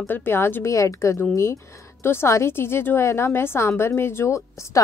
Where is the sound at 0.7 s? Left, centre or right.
Left.